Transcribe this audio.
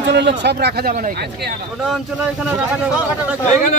অঞ্চলের লোক সব রাখা যাবে না এখানে। কোনো অঞ্চলে এখানে রাখা যাবে না।